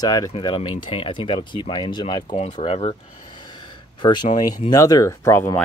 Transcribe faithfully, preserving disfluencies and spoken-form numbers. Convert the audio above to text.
Side. I think that'll maintain, I think that'll keep my engine life going forever. Personally, another problem I